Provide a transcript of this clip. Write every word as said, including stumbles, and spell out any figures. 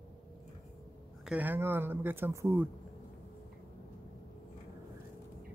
Okay, hang on, let me get some food.